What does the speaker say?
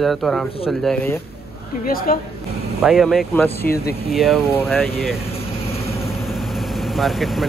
तो आराम से चल जाएगा ये। TVS का। भाई हमें एक मस्त चीज़ दिखी है, वो है ये मार्केट में।